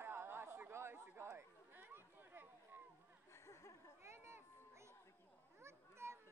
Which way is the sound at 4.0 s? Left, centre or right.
Right.